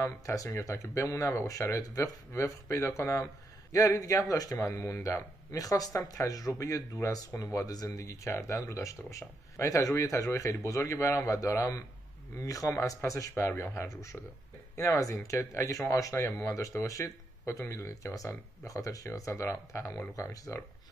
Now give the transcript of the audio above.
تصمیم گرفتم که بمونم و با شرایط وفق پیدا کنم. یه دلیل دیگه هم داشت که من موندم. می‌خواستم تجربه دور از خانواده زندگی کردن رو داشته باشم و این تجربه یه تجربه خیلی بزرگی برام و دارم می‌خوام از پسش بر بیام هر جور شده. اینم از این که اگه شما آشنایی با من داشته باشید، خودتون می‌دونید که مثلا به خاطر چی مثلا دارم تحمل می‌کنم این چیزا رو.